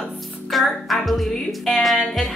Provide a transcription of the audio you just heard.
skirt, I believe, and it